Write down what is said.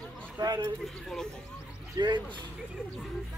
4, 5.